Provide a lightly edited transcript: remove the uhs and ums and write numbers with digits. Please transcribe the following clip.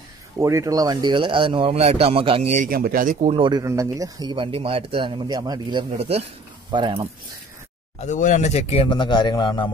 ഓടിയിട്ടുള്ള വണ്ടികൾ അത് നോർമലായിട്ട് നമുക്ക് അംഗീകരിക്കാൻ പറ്റും. അതിൽ കൂടുതൽ ഓടിയിട്ടുണ്ടെങ്കിൽ ഈ വണ്ടി മാറ്റി തരാൻ വേണ്ടി നമ്മൾ ഡീലറിന്റെ അടുത്ത് പറയണം. അതുപോലെ തന്നെ ചെക്ക് ചെയ്യേണ്ടുന്ന കാര്യങ്ങളാണ്.